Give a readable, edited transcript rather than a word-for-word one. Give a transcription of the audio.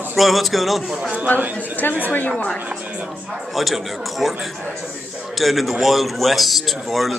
Right, what's going on? Well, tell us where you are. I don't know, Cork? Down in the wild west of Ireland.